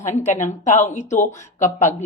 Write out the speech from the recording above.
Ka ng taong ito kapag